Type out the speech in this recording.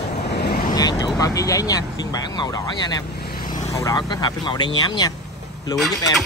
Nha, chủ bao ký giấy nha, phiên bản màu đỏ nha anh em. Màu đỏ kết hợp với màu đen nhám nha. Lưu ý giúp em.